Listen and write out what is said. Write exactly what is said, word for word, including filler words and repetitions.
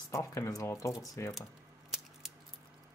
Вставками золотого цвета.